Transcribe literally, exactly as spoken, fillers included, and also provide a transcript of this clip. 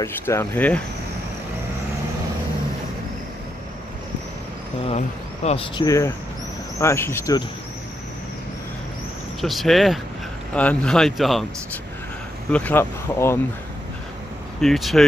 Just down here. Uh, last year I actually stood just here and I danced. Look up on YouTube.